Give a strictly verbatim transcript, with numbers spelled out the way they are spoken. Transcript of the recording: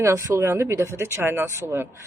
Ilə sulayanda bir dəfə də çayla sulayın.